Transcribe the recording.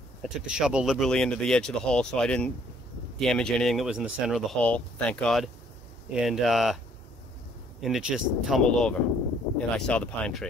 I took the shovel liberally into the edge of the hole so I didn't damage anything that was in the center of the hole, thank God. And it just tumbled over, and I saw the pine tree.